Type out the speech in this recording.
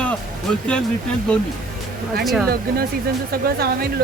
Wholesale, retail दोन्ही. आणि लग्न सीझनचं सगळं सामान.